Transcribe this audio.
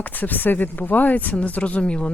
Як це все відбувається, незрозуміло.